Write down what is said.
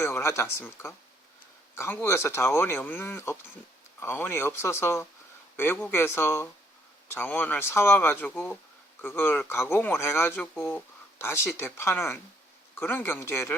무역을 하지 않습니까? 그러니까 한국에서 자원이 없어서 외국에서 자원을 사와 가지고 그걸 가공을 해가지고 다시 되파는 그런 경제를.